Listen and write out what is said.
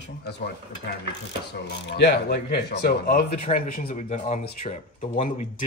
That's why it apparently took us so long last time. Yeah, like, okay, so of the transmissions that we've done on this trip, the one that we did